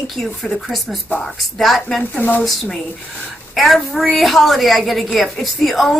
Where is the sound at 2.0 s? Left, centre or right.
Left.